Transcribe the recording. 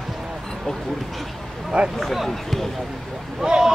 O kurczę. Tak,